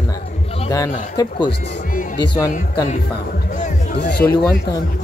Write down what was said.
Ghana, Cape Coast, this one can be found. This is only one time.